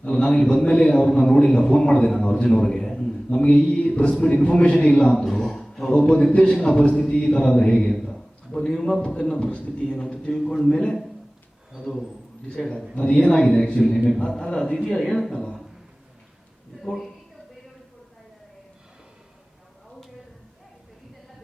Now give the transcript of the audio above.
ಅಲ್ಲ, ನಾನು ಇಲ್ಲಿ ಬಂದಮೇಲೆ ಅವ್ರನ್ನ ನೋಡಿಲ್ಲ. ಫೋನ್ ಮಾಡಿದೆ ನಾನು ಅರ್ಜುನ್ ಅವ್ರಿಗೆ. ನಮಗೆ ಈ press meet information ಇಲ್ಲ ಅಂದರು. ಒಬ್ಬ ನಿರ್ದೇಶಕನ ಪರಿಸ್ಥಿತಿ ಈ ಥರ ಆದರೆ ಹೇಗೆ ಅಂತ. ಒಬ್ಬ ನಿರ್ಮಾಪಕನ ಪರಿಸ್ಥಿತಿ ಏನು ಅಂತ ತಿಳ್ಕೊಂಡ್ಮೇಲೆ ಅದು ಡಿಸೈಡ್ ಆಗುತ್ತೆ. ಅದು ಏನಾಗಿದೆ ಆ್ಯಕ್ಚುಲಿ ನಿಮಗೆ? ಅಲ್ಲ, ಅದು ಇದೆಯಾ, ಹೇಳ್ತಲ್ಲ.